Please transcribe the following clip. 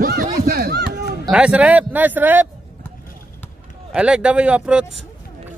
What's the whistle? Nice rep, nice rep. I like the way you approach.